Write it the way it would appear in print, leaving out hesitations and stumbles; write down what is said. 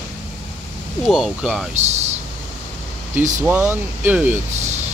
Wow guys, this one is.